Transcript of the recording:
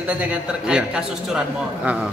Tanyakan terkait kasus curanmor.